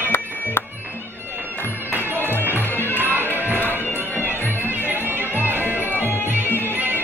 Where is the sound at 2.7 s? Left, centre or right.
Left.